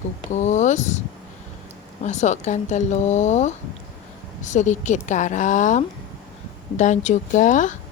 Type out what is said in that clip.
Kukus. Masukkan telur, sedikit garam dan juga.